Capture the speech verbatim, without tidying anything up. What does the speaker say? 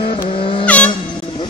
(no speech)